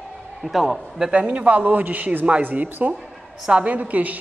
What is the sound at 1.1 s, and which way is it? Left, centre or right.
A woman's voice, right.